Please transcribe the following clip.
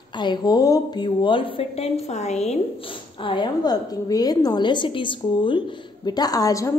I hope you all fit and fine. I am working with Knowledge City School. बेटा आज हम